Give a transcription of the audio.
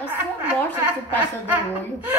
Só mostra que tu passa do olho.